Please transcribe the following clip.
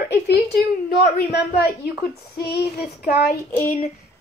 If you do not remember, you could see this guy in